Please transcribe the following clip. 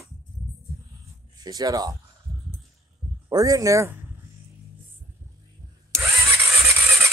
She shut off. We're getting there.